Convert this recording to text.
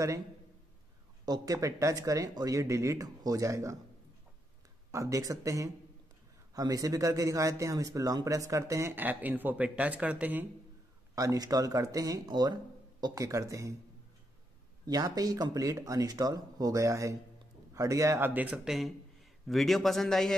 करें, ओके पे टच करें और ये डिलीट हो जाएगा। आप देख सकते हैं। हम इसे भी करके दिखा देते हैं। हम इस पर लॉन्ग प्रेस करते हैं, ऐप इन्फो पे टच करते हैं, अनइंस्टॉल करते हैं और ओके करते हैं। यहाँ पे ये कंप्लीट अनइंस्टॉल हो गया है, हट गया है। आप देख सकते हैं। वीडियो पसंद आई है।